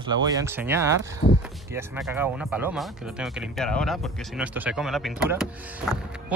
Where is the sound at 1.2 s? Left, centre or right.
Left.